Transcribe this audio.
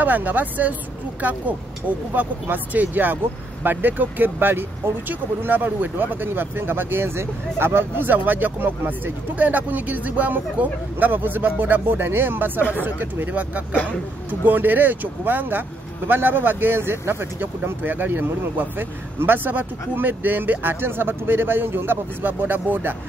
Nga baseesutukako okuvaako ku masiteegi ago, baddeko ebbali. Olukiiko bwe lunaaba luwedde oba abagenyi baffe nga bagenze, abavuzi abo bajja kukoma ku masiteegi. Tugenda kunyigirizibwamukko ng'abavuzi ba bodaboda, naye mbasaba tusooke tubeere bakkakkamu, tugondere ekyo, kubanga bwe banaaba bagenze naffe tujja kuddamu tweyagalire mulimu gwaffe. Mbasaba tukuume eddembe, ate nsaba tubeere bayonjo ng'abavuzi ba bodaboda.